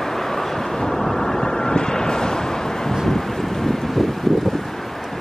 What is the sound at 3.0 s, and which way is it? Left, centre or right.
Wind, centre.